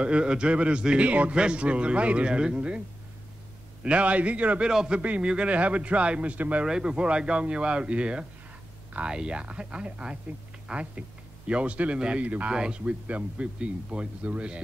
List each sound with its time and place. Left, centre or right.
0.0 s speech: right
3.8 s speech: right
4.6 s a man's voice: centre
6.6 s speech: centre